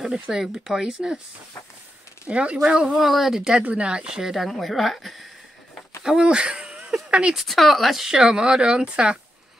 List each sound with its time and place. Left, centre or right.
0.0 s speech: centre
2.2 s speech: right
3.6 s speech: right
4.5 s a woman's voice: centre
6.0 s speech: centre
7.3 s speech: centre